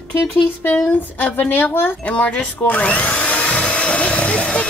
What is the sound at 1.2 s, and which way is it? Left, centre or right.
Speech, left.